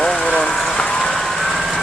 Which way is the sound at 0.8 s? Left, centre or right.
Centre.